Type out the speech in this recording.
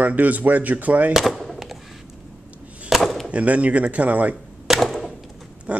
What you're going to do is wedge your clay, and then you're going to kind of like, not